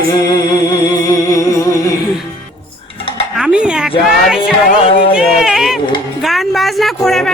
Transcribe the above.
আমি একাই চারিদিকে গান বাজনা করে।